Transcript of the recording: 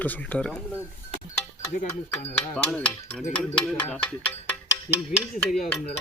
சொல்லிட்டாரு. இதை காட்டிலும் ஸ்பானரா? என் ரிங்ஸ் சரியாக இருக்கும்லடா.